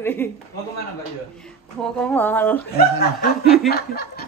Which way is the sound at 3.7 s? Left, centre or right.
Left.